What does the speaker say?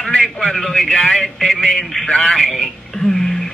Cuando oiga este mensaje.